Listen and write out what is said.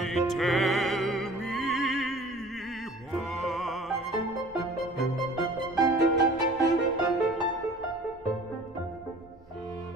Tell me why.